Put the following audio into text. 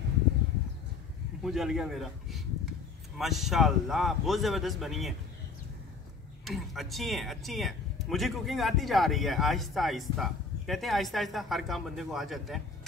मुँह जल गया मेरा। माशाअल्लाह बहुत ज़बरदस्त बनी है, अच्छी है, अच्छी है। मुझे कुकिंग आती जा रही है आहिस्ता आहिस्ता। कहते हैं आहिस्ता आहिस्ता हर काम बंदे को आ जाता है।